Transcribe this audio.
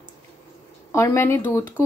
और मैंने दूध को